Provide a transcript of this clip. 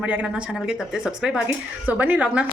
ಮಾಡಿ, ಹಾಗೆ ನನ್ನ ಚಾನಲ್ಗೆ ತಪ್ಪದೆ ಸಬ್ಸ್ಕ್ರೈಬ್ ಆಗಿ. ಸೊ ಬನ್ನಿ, ವ್ಲಾಗ್ನ.